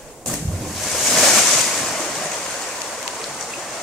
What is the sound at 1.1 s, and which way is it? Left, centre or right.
Ocean, centre.